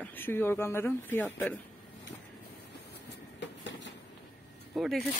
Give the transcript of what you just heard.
Şu yorganların fiyatları. Burada ise